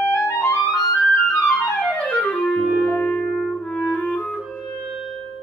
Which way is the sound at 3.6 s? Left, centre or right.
Centre.